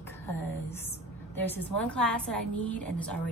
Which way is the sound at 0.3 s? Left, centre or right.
Centre.